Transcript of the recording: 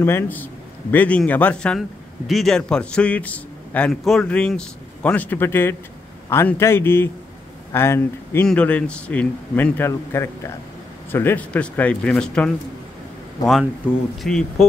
Bathing aversion, desire for sweets and cold drinks, constipated, untidy and indolence in mental character. So let's prescribe brimstone 1, 2, 3, 4.